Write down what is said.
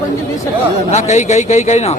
அண்ணா, கை கை கை கைண்ணா.